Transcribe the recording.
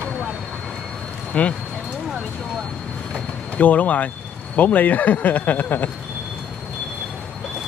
Ừ. Chua đúng rồi, 4 ly.